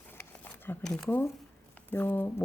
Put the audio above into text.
자, 그리고 요